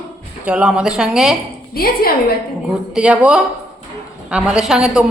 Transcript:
চলো আমাদের সঙ্গে দিয়েছি আমি বাড়িতে। ঘুরতে যাব আমাদের সঙ্গে।